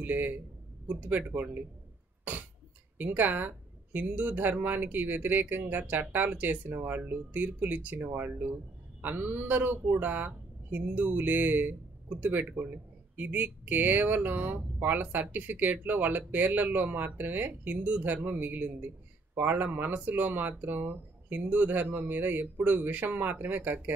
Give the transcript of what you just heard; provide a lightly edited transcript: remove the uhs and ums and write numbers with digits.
గుర్తుపెట్టుకోండి. ఇంకా హిందూ ధర్మానికి వ్యతిరేకంగా చట్టాలు చేసిన వాళ్ళు, తీర్పులు ఇచ్చిన వాళ్ళు అందరూ కూడా హిందువులే, గుర్తుపెట్టుకోండి. ఇది కేవలం వాళ్ళ సర్టిఫికేట్లో వాళ్ళ పేర్లలో మాత్రమే హిందూ ధర్మం మిగిలింది. వాళ్ళ మనసులో మాత్రం హిందూ ధర్మం మీద ఎప్పుడూ విషం మాత్రమే కక్కారు.